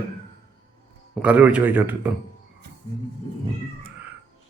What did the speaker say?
കറി ഒഴിച്ച് കഴിച്ചോട്ട്.